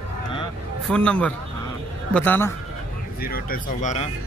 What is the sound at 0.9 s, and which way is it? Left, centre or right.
Speech, centre.